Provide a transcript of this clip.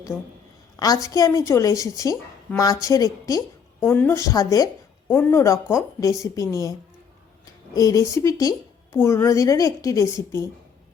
আজকে আমি চলে এসেছি মাছের একটি অন্য স্বাদের অন্য রকম রেসিপি নিয়ে। এই রেসিপিটি পুরনো দিনের একটি রেসিপি।